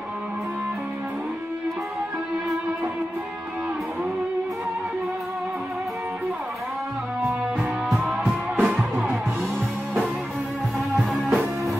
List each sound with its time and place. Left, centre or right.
8.1 s music: centre
8.5 s music: right
10.9 s music: centre